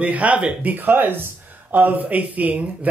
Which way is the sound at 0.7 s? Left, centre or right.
Right.